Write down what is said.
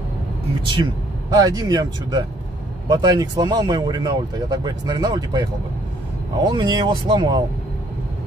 Мчим. А, один я мчу, да. Ботаник сломал моего Ренаульта. Я так бы на Ренаульте поехал бы. А он мне его сломал.